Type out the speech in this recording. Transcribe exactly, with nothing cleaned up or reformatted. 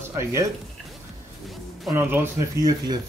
Eigelb. Und ansonsten viel, viel